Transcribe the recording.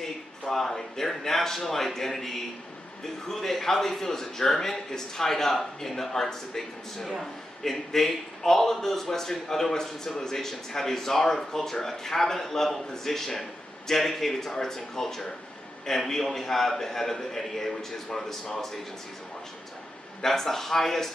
Take pride, their national identity, how they feel as a German is tied up in the arts that they consume. Yeah. And all of those other Western civilizations have a czar of culture, a cabinet level position dedicated to arts and culture. And we only have the head of the NEA, which is one of the smallest agencies in Washington. That's the highest.